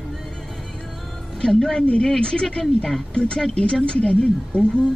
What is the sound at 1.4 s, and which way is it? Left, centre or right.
A woman's voice, left.